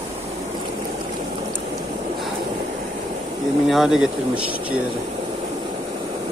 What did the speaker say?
Yemini hale getirmiş ciğeri.